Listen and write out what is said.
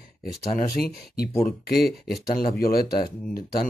están así y por qué están las violetas tan